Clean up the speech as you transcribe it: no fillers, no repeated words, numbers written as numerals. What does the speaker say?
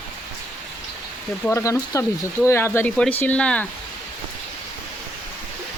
ते पोरगा नुसता भिजतोय, आजारी पडशील ना.